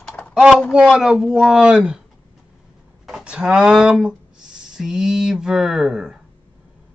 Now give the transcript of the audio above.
A 1 of 1. Tom Seaver.